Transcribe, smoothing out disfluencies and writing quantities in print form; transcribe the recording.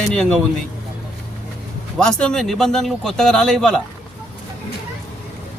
దయనీయంగా ఉంది. వాస్తవమే, నిబంధనలు కొత్తగా రాలే ఇవాళ.